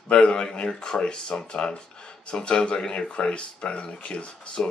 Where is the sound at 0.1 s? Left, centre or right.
Left.